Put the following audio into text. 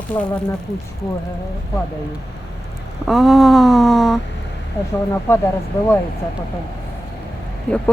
Поклала на кучку, падають. А, Так що вона падає, розбивається, а потім. Я.